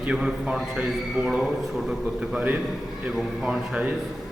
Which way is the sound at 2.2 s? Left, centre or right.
Centre.